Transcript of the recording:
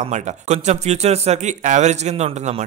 అన్నమాట. కొంచెం ఫ్యూచర్ వచ్చేసరికి యావరేజ్ కింద ఉంటుంది అన్నమాట.